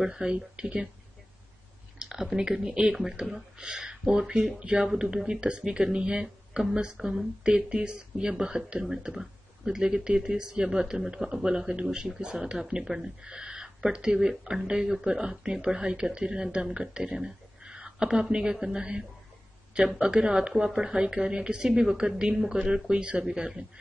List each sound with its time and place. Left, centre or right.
0.0 s speech: centre
2.0 s speech: centre
16.7 s a sound: centre
18.3 s speech: centre